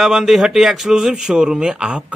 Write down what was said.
बंदी हट्टी exclusive showroom में आपका।